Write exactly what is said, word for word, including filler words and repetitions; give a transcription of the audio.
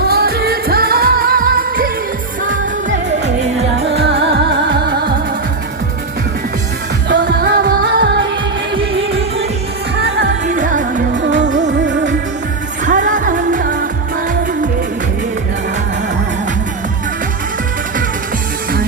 너를 견딜 사내야 떠나버린 사랑이라면 사랑한다 말을 해라.